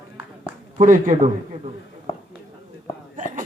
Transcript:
पुढे चेंडू.